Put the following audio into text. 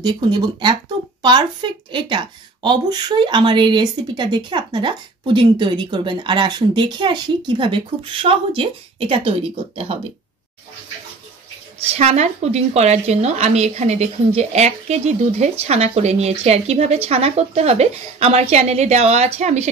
দেখুন, এবং এত পারফেক্ট এটা। অবশ্যই আমার এই রেসিপিটা দেখে আপনারা পুডিং তৈরি করবেন। আর আসুন দেখে আসি কিভাবে খুব সহজে এটা তৈরি করতে হবে। ছানার পুডিং করার জন্য আমি এখানে দেখুন যে 1 কেজি দুধের ছানা করে নিয়েছি। আর কিভাবে ছানা করতে হবে আমার চ্যানেলে দেওয়া আছে, আমি।